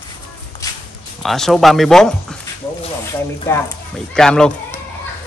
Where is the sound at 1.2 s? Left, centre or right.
Centre.